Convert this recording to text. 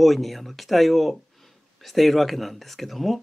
大いに期待をしているわけなんですけども。